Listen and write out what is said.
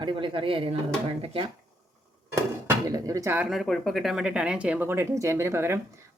അടിപൊളി കറിയായിരുന്നു അത് വെണ്ടയ്ക്ക. ഇതിൽ ഒരു ചാറിനൊരു കൊഴുപ്പ് കിട്ടാൻ വേണ്ടിയിട്ടാണ് ഞാൻ ചേമ്പും കൂടി ഇട്ടത്. ചേമ്പിന് പകരം.